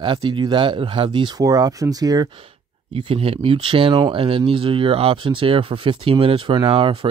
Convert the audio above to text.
After you do that, it'll have these four options here. You can hit mute channel, and then these are your options here for 15 minutes, for an hour, for